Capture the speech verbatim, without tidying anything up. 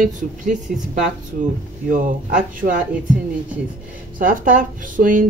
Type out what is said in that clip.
To pleat it back to your actual eighteen inches. So after sewing.